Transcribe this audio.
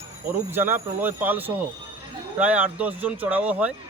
অরূপ জানা, প্রলয় পাল সহ প্রায় 8-10 জন চড়াও হয়।